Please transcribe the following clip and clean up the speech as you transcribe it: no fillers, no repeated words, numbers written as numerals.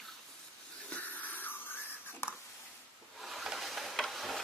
(no speech)